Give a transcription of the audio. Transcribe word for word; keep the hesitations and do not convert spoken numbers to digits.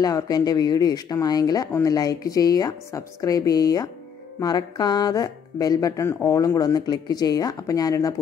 എല്ലാവർക്കും എൻ്റെ വീഡിയോ ഇഷ്ടമായെങ്കിൽ ഒന്ന് ലൈക്ക് ചെയ്യുക, സബ്സ്ക്രൈബ് ചെയ്യുക, മറക്കാതെ ബെൽ ബട്ടൺ ഓളും കൂടെ ഒന്ന് ക്ലിക്ക് ചെയ്യുക. അപ്പോൾ ഞാനിടുന്ന